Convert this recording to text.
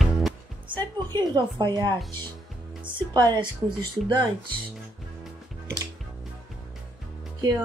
Sabe por que os alfaiates se parecem com os estudantes? Que